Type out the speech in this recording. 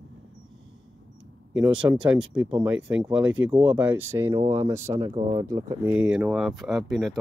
You know, sometimes people might think, well, if you go about saying, oh, I'm a son of God, look at me, you know, I've been adopted.